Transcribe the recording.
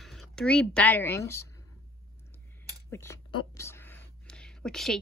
Three batarangs, which say